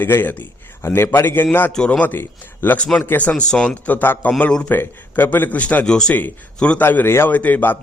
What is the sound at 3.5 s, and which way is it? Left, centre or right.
Speech, centre.